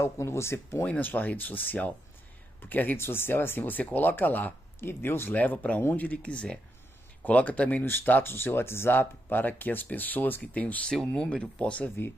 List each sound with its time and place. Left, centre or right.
0.0 s speech: left
0.8 s speech: left
5.3 s speech: left
5.8 s speech: left
6.0 s speech: centre